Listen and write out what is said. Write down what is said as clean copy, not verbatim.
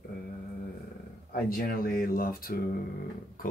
I generally love to